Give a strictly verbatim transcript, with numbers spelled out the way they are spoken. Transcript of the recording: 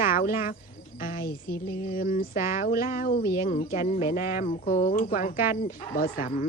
าวลาวอายสิลืมสาวลาวเวียงจันทน์แม่น้ำโขงกว้างกันบ่สำ.